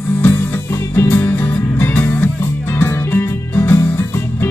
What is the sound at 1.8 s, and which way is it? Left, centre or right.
Music, left.